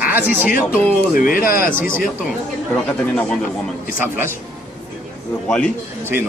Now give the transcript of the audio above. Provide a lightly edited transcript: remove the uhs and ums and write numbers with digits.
Ah, sí es cierto, de veras, sí es cierto. Pero acá tenían a Wonder Woman. ¿Está Flash? ¿Wally? Sí, no.